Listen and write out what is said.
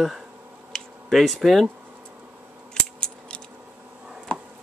Base pin.